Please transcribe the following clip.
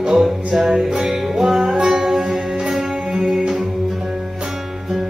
อดใจไม่ไหว